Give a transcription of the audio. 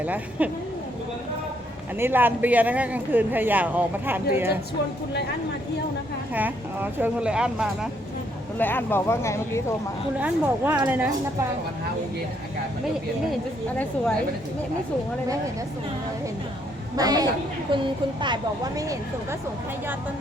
แล้ว อันนี้ลานเบียร์นะคะกลางคืนใครอยากออกมาทานเบียร์ จะชวนคุณไลอันมาเที่ยวนะคะ ฮะอ๋อชวนคุณไลอันมานะคุณไลอันบอกว่าไงเมื่อกี้โทรมา คุณไลอันบอกว่าอะไรนะนปา ประมาณ5 โมงเย็นอากาศมัน ไม่เห็นจะอะไรสวยไม่สูงอะไรนะ ไม่เห็นจะสูงเลยเห็นไม่คุณต่ายบอกว่าไม่เห็นสูงก็สูงแค่ยอดต้น